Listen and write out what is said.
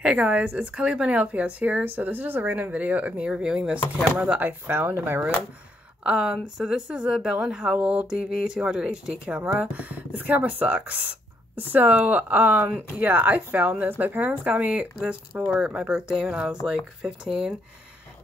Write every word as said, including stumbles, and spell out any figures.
Hey guys, it's Kelly Bunny L P S here. So this is just a random video of me reviewing this camera that I found in my room. Um, so this is a Bell and Howell D V two hundred H D camera. This camera sucks. So, um, yeah, I found this. My parents got me this for my birthday when I was like fifteen.